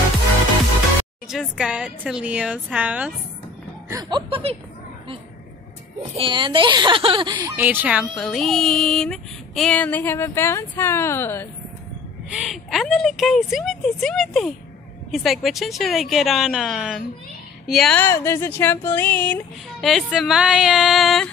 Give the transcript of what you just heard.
We just got to Leo's house. Oh, puppy! And they have a trampoline and they have a bounce house. Ándale, Kai, súbete, súbete. He's like, which one should I get on? Yeah, there's a trampoline. There's Samaya.